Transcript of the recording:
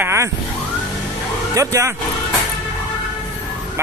Hả? Chết chưa?